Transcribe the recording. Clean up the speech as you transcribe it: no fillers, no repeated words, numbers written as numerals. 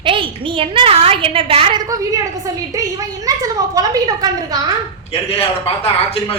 ஏய், நீ என்னடா என்ன வேற எதுக்கோ வீடியோ எடுக்க சொல்லிட்டு இவன் என்ன சொல்லுமா புலம்பிக்கிட்டு உட்காந்துருக்கான். எனக்கு அவரை பார்த்தா ஆச்சரியமா.